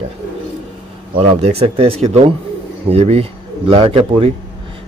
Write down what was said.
और आप देख सकते हैं इसकी दुम, ये भी ब्लैक है पूरी।